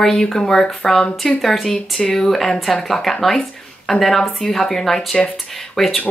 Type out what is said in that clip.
You can work from 2:30 to 10 o'clock at night. And then obviously you have your night shift, which